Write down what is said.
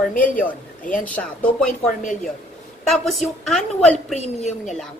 Million. Ayan siya, 2.4 million. Tapos yung annual premium niya lang.